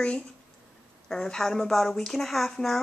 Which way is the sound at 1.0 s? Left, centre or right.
Centre.